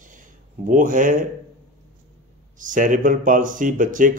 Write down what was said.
वो है cerebral palsy बच्चे।